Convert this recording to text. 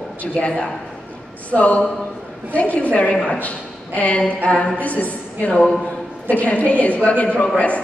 Together. So thank you very much. And this is, the campaign is work in progress.